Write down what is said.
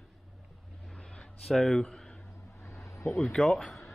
So what we've got